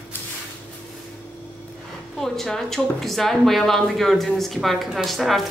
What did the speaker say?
Poğaça çok güzel mayalandı gördüğünüz gibi arkadaşlar. Artık